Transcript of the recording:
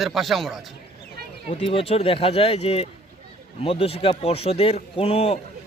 পাশে আমরা আছি। প্রতি বছর দেখা যায় যে মধ্যশিক্ষা পর্ষদের কোনো